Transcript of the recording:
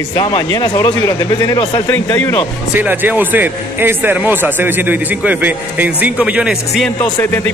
Esta mañana sabrosa y durante el mes de enero hasta el 31 se la lleva usted esta hermosa CB125F en 5.174.000.